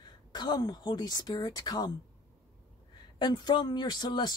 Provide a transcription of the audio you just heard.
Come, Holy Spirit, come, and from your celestial